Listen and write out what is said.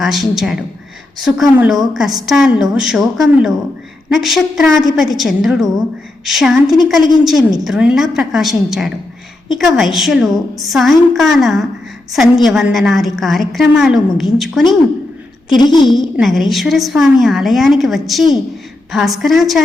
ప్రకాశించాడు. సుఖములో, కష్టాల్లో, శోకంలో నక్షత్రాధిపతి చంద్రుడు శాంతిని కలిగించే మిత్రునిలా ప్రకాశించాడు. ఇక వైశ్యులు సాయంకాల సంధ్యవందనాది కార్యక్రమాలు ముగించుకొని తిరిగి నగరేశ్వర స్వామి ఆలయానికి వచ్చి భాస్కరాచార్య.